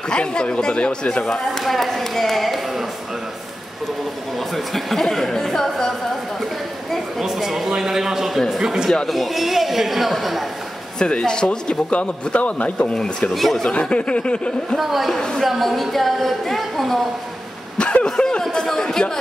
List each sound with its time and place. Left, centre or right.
0.1 s speech: left
1.2 s speech: centre
1.6 s a woman's voice: centre
4.6 s speech: centre
7.2 s a man's voice: centre
9.0 s a woman's voice: centre
11.0 s speech: left
13.3 s a woman's voice: centre
13.7 s speech: left
14.8 s a woman's voice: centre
17.7 s a sound: left
18.7 s speech: centre